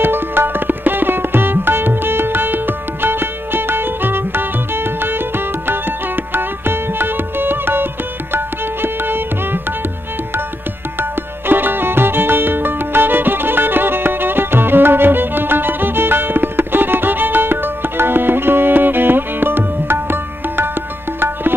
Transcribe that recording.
(no speech)